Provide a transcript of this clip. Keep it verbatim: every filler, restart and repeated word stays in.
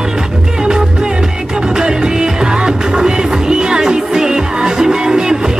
के मुंह पे मेकअप कर लिया, मेरे सैया जी से आज मैंने।